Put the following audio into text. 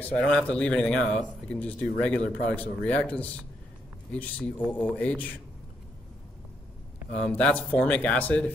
So I don't have to leave anything out. I can just do regular products of reactants, HCOOH. That's formic acid.